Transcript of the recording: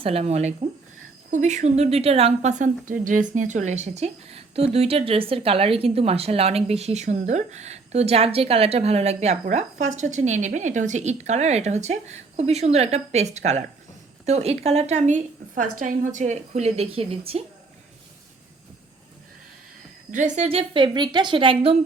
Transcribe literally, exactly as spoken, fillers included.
আসসালামু আলাইকুম। খুবই সুন্দর দুইটা রাং পাসান ড্রেস নিয়ে চলে এসেছি। তো দুইটা ড্রেসের কালারই কিন্তু মাশাআল্লাহ অনেক বেশি সুন্দর। তো যার যে কালারটা ভালো লাগবে আপুরা ফার্স্ট হচ্ছে নিয়ে নেবেন। এটা হচ্ছে ইট কালার, এটা হচ্ছে খুবই সুন্দর একটা পেস্ট কালার। তো ইট কালারটা আমি ফার্স্ট টাইম হচ্ছে খুলে দেখিয়ে দিচ্ছি। ড্রেসের যে ফেব্রিকটা সেটা একদম।